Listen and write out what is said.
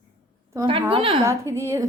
তোমার হাত লাথি দিয়ে।